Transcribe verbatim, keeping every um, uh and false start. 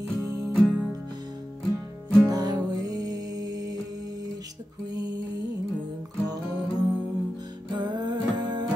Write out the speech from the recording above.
And I wish the queen would call home her.